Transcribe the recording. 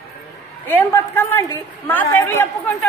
ఏం బతుకమ్మండి? మా పేర్లు చెప్పుకుంటాం.